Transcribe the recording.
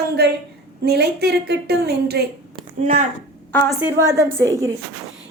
நிலைத்திருக்கட்டும் என்றே நான் ஆசீர்வாதம் செய்கிறேன்.